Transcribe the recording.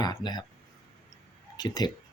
นะครับ คิดเทค